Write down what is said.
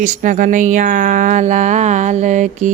Krishna Kanaiya લાલ કી.